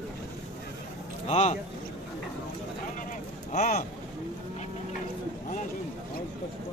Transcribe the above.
Ha. Ha.